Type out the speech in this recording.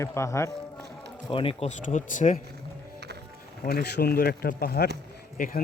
পাহাড়, অনেক কষ্ট হচ্ছে, অনেক সুন্দর একটা পাহাড়। এখান।